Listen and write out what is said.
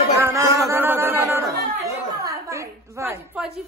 Não, não, não, não, não, não, não. Vai. Vai. Pode.